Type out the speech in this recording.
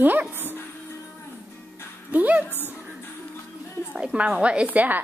Dance? Dance? He's like, Mama, what is that?